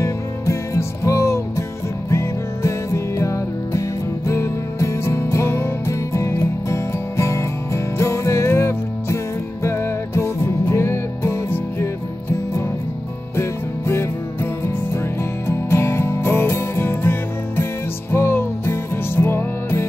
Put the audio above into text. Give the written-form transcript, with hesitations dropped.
River is home to the beaver and the otter, and the river is home to me. Don't ever turn back or forget what's given to us. Let the river run free. Oh, the river is home to the swan.